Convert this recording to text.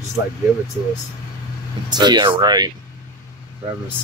Just like give it to us. Yeah, right.